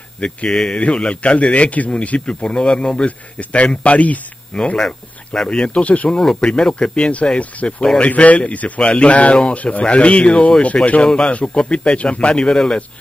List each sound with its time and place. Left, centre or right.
0.2 s a man's voice: centre
4.7 s a man's voice: centre; by 6.0 s left
6.0 s a man's voice: centre